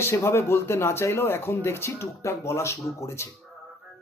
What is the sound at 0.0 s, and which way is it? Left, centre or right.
Speech, left.